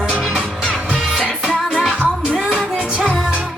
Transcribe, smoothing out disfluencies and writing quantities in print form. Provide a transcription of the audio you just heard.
센스 하나 없는 애들 참.